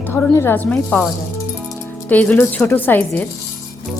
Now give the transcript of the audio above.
ধরনের রাজমাই পাওয়া যায়। তো এগুলো ছোট সাইজের।